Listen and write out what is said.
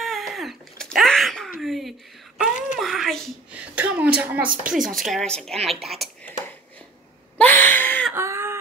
Ah, my! Oh my! Come on, Thomas, please don't scare us again like that. Ah!